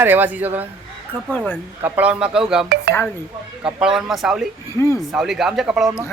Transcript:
રહેવાસી છો તમે? કપડવંજ. કપડવંજમાં કયું ગામ? સાવલી. કપડવંજમાં સાવલી? સાવલી ગામ છે કપડવંજમાં?